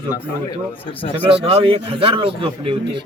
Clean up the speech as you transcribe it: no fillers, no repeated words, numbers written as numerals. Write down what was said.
झोपलो होतो. सगळं गाव 1000 लोक झोपले होते.